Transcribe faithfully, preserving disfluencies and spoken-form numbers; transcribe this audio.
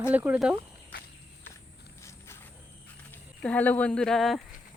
ভালো করে দাও। তো হ্যালো বন্ধুরা।